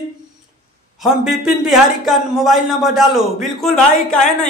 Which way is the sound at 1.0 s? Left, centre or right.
Centre.